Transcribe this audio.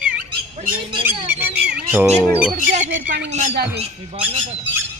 तो फिर पानी में जाके।